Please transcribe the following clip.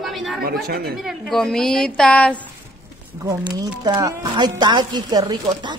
Maruchanes. Gomitas. Gomita. Ay, taqui, qué rico. Taqui.